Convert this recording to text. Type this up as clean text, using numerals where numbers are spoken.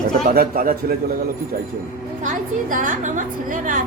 একটা তাজা তাজা ছেলে চলে গেল, কি চাইছেন? চাইছি দাঁড়ান, আমার ছেলেরা।